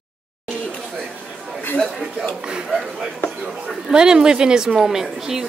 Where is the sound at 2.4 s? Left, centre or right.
Centre.